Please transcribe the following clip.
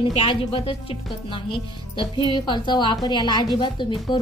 ते अजिबातच चिटकत नाही. तर फेविकॉलचा वापर याला अजिबात तुम्ही करू.